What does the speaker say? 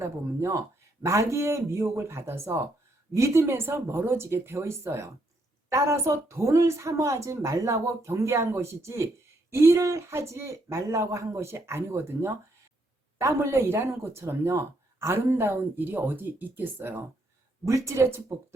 보면요, 마귀의 미혹을 받아서 믿음에서 멀어지게 되어 있어요. 따라서 돈을 사모하지 말라고 경계한 것이지 일을 하지 말라고 한 것이 아니거든요. 땀 흘려 일하는 것처럼요, 아름다운 일이 어디 있겠어요. 물질의 축복도.